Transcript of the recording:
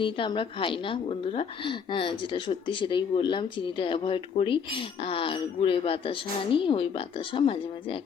চিনিটা আমরা খাই না বন্ধুরা, যেটা সত্যি সেটাই বললাম, চিনিটা অ্যাভয়েড করি। আর গুড়ের বাতাসা আনি, ওই বাতাসা মাঝে মাঝে।